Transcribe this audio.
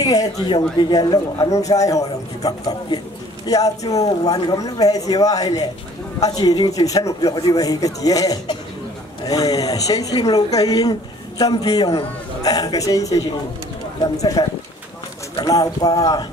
He ti jong kigel lou, anungsai ho jong kikap kap kit. Hia chu van gam lou he ti uva ahile, ache ding chu sanop joh diu ahi kati e. Sei them lou kahin, tampi jong kasei thei hin, tamcha khat. Kanaopa.